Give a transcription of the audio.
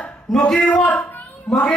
නොකිව්වත් මගේ.